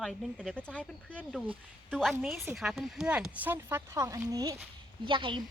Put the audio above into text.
น่อยนึงแต่เดี๋ยวก็จะให้เพื่อนๆดูดูอันนี้สิคะเพื่อนๆเช่นฟักทองอันนี้ใหญ่